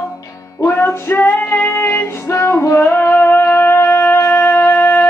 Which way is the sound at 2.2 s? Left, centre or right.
Left.